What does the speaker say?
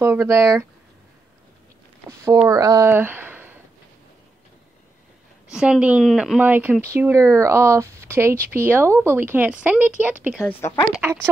Over there for sending my computer off to HPO, but we can't send it yet because the front axle